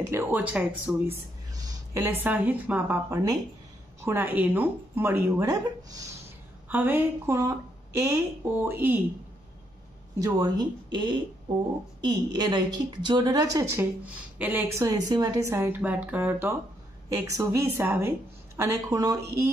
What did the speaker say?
એટલે ઓછા 120. એટલે 60 માપ આપણને ખૂણા એનું મળ્યું, બરાબર? હવે ખૂણો AOE જુઓ, અહીં AOE એ રૈખિક જોડ રચે છે, એટલે 180માંથી 60 બાદ કરો તો 120 આવે અને ખૂણો ઈ.